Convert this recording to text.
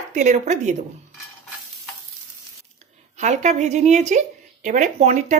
তেলের ওপরে দিয়ে দেবো। হালকা ভেজে নিয়েছি। এবারে পনিরটা।